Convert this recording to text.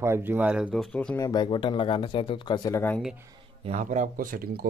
5G mobile है दोस्तों, उसमें बैक बटन लगाना चाहते हो तो कैसे लगाएंगे। यहाँ पर आपको सेटिंग को।